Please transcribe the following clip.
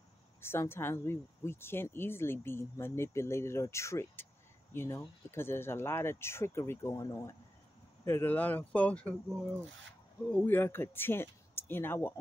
Sometimes we can easily be manipulated or tricked, because there's a lot of trickery going on. There's a lot of falsehood going on. We are content in our